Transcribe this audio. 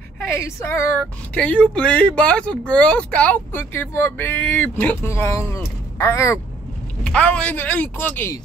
Hey, sir, can you please buy some Girl Scout cookie for me? I don't even eat cookies.